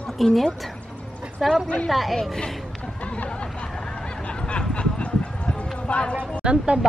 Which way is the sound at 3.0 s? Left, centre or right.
Left.